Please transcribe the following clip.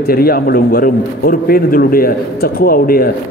தெரியாமலும் வரும். ஒரு பேணுதலுடைய தக்வாவுடைய.